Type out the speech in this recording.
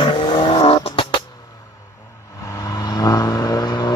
(no speech)